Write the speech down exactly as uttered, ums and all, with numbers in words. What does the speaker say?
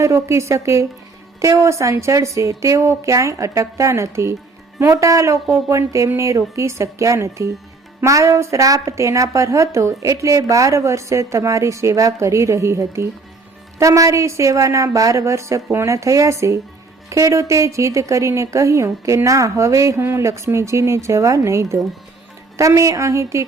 રોકી શકે? તેઓ સંચળ છે, તેઓ ક્યાંય અટકતા નથી. મોટા લોકો પણ તેમને રોકી શક્યા નથી. મારો શ્રાપ તેના પર હતો એટલે બાર વર્ષ તમારી સેવા કરી રહી હતી. તમારી સેવાના બાર વર્ષ પૂર્ણ થયા છે. ખેડૂતે જીદ કરીને કહ્યું કે ના, હવે હું લક્ષ્મીજીને જવા નહીં દઉં. તમે અહીંથી.